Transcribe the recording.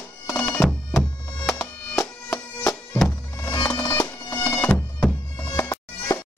(no speech)